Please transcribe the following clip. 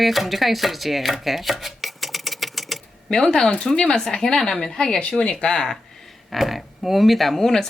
큼직하게 썰지 이렇게. 매운탕은 준비만 싹 해놔놓으면 하기가 쉬우니까. 무입니다. 무는.